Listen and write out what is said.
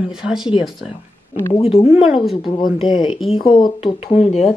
게 사실이었어요. 목이 너무 말라서 물어봤는데 이것도 돈을 내야.